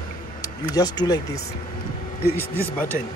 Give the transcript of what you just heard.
You just do like this. This is this button.